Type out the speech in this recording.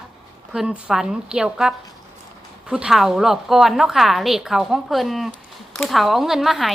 เพิ่นฝันเกี่ยวกับ ผู้เฒ่ารอบก่อนเนาะค่ะ เลขเขาของเพิ่นผู้เฒ่าเอาเงินมาให้